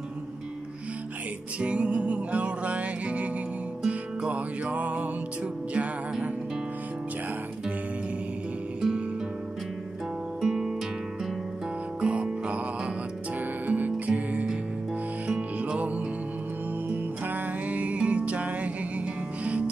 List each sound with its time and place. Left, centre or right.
1.6 s music: right
10.4 s music: centre
12.0 s music: right
13.7 s music: right
15.5 s music: right